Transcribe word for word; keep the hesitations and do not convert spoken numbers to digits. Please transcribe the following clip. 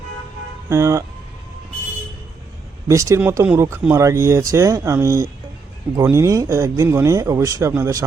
বিশটির মতো মুরগ মারা গিয়েছে। আমি গণিনি, একদিন গণে অবশ্যই আপনাদের।